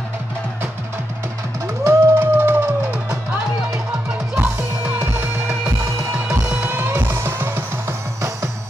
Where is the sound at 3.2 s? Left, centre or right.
Centre.